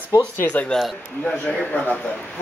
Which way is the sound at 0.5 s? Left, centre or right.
Left.